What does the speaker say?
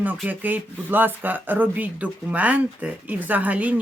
Який, будь ласка, робіть документи і взагалі.